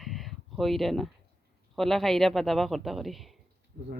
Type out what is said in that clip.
কইরা না। কলা খাইরা পাতা বা করতা করি।